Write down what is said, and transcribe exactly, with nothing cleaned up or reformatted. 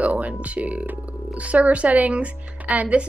Go into server settings, and this